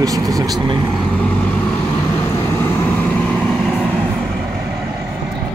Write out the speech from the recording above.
269.